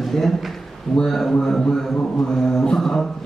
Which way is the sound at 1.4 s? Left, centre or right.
Centre.